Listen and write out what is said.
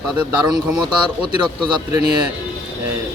তাদের ধারণ ক্ষমতার অতিরিক্ত যাত্রী নিয়ে।